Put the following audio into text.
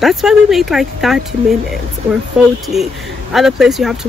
That's why we wait like 30 minutes or 40. Other place you have to